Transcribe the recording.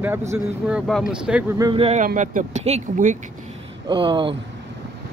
Happens in this world by mistake. Remember that? I'm at the Pickwick.